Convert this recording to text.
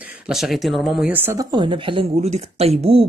La charité normalement هي الصدقة، وهنا بحال نقولوا ديك الطيبوبه.